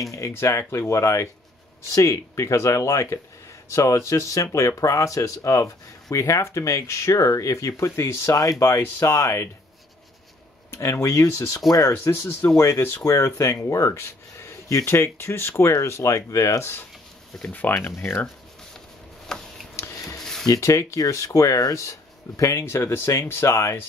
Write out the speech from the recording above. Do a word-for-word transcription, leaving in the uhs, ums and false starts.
Exactly what I see because I like it. So it's just simply a process of, we have to make sure if you put these side by side and we use the squares, this is the way the square thing works. You take two squares like this, I can find them here. You take your squares, the paintings are the same size.